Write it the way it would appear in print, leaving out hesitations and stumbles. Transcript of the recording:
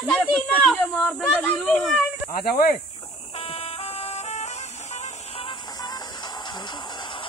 ये कुत्ते तुझे मार देगा वीरू। आ जाओ।